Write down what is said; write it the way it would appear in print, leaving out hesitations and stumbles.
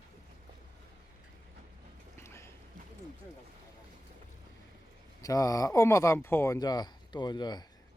자, 오마단포 이제 또 이제.